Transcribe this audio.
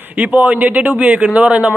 ഈ 0.8 ഉപയോഗിക്കുന്നത് പറയുന്നത്.